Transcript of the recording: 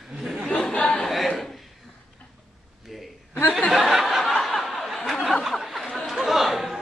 Hey. Yeah.